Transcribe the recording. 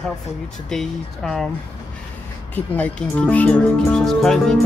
Have for you today. Keep liking, keep sharing, keep subscribing.